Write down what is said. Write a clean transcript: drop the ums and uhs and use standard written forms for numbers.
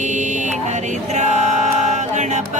Haridra Ganapa.